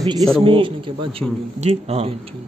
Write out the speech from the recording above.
अभी इसमें के बाद। जी हाँ।